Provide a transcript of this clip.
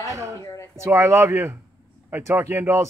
That's why I love you. I talk you into all